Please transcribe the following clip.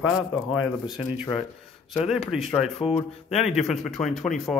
Part, the higher the percentage rate. So they're pretty straightforward. The only difference between 25